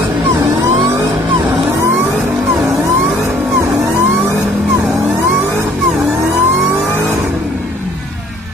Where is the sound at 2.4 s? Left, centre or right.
Centre.